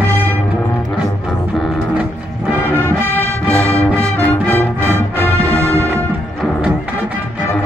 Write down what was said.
(no speech)